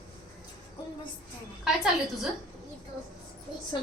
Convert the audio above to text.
काय चाललंय तुझं?